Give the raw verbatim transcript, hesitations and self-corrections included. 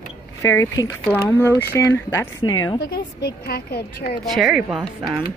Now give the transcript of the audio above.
Fairy Pink Floam Lotion. That's new. Look at this big pack of cherry blossom. Cherry blossom.